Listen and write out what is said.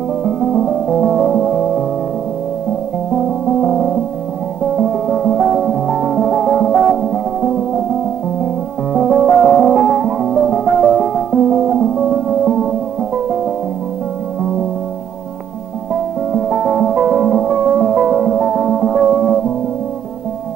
(no speech)